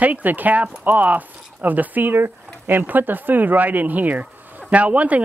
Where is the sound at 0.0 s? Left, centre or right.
Right.